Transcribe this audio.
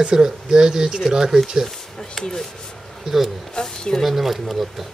するゲージ1とライフ1。あ、ひどい。ひどいね。あ、ひどい。ごめんね、巻き戻って。